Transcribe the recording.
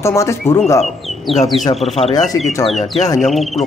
Otomatis burung nggak bisa bervariasi kicauannya, dia hanya ngukluk.